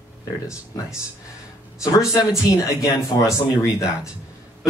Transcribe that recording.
There it is. Nice. So verse 17 again for us. Let me read that.